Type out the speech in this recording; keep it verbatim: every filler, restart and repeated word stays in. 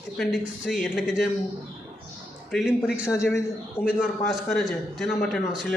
Appendix C એટલે કે જે પ્રિલિમ પરીક્ષા જે ઉમેદવાર પાસ કરે છે તેના માટેનો આ.